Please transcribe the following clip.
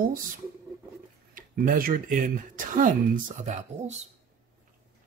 Measured in tons of apples.